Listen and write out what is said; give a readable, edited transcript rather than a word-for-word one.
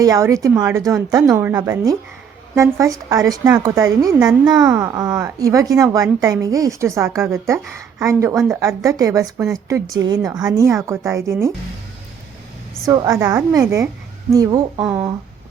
ಯಾವ ರೀತಿ ಮಾಡೋದು ಅಂತ ನೋಡೋಣ ಬನ್ನಿ. ನಾನು ಫಸ್ಟ್ ಅರಶಿನ ಹಾಕೋತಾ ಇದ್ದೀನಿ. ನನ್ನ ಇವಾಗಿನ ಒನ್ ಟೈಮಿಗೆ ಇಷ್ಟು ಸಾಕಾಗುತ್ತೆ. ಆ್ಯಂಡ್ ಒಂದು ಅರ್ಧ ಟೇಬಲ್ ಸ್ಪೂನಷ್ಟು ಜೇನು, ಹನಿ ಹಾಕೋತಾ ಇದ್ದೀನಿ. ಸೊ ಅದಾದಮೇಲೆ ನೀವು